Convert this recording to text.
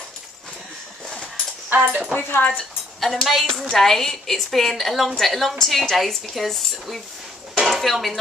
And we've had an amazing day. It's been a long day, a long 2 days, because we've been filming.